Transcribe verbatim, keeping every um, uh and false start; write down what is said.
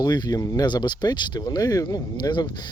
Полив їм не забезпечити, вони, ну, не,